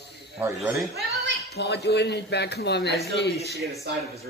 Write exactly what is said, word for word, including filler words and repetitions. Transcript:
All right, you ready? Wait, wait, wait. Paul Jordan is back. Come on, man, I still think you please. should get a side of his.